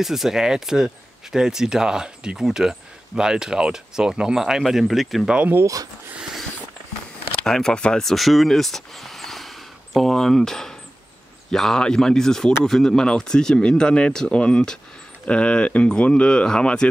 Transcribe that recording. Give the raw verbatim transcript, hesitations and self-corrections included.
Gewisses Rätsel stellt sie dar, die gute Waltraud. So, nochmal einmal den Blick den Baum hoch. Einfach, weil es so schön ist. Und ja, ich meine, dieses Foto findet man auch zig im Internet und äh, im Grunde haben wir es jetzt.